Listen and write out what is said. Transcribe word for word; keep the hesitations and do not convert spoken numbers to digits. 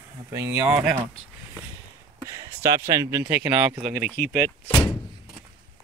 Helping y'all out. Stop sign's been taken off because I'm gonna keep it.